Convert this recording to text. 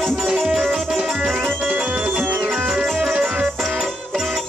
(no speech)